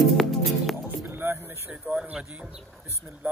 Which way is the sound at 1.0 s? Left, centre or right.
Right.